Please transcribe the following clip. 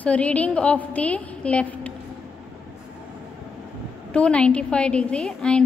So reading of the left 295 degree and